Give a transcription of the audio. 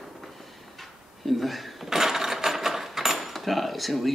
In the ties, and we